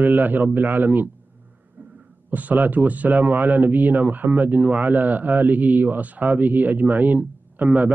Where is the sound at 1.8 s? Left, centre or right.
Right.